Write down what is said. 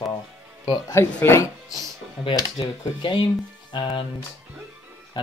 But hopefully I'll be able to do a quick game and